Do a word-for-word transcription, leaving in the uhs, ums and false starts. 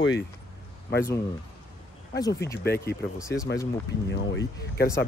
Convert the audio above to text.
Foi mais um, mais um feedback aí pra vocês, mais uma opinião aí. Quero saber.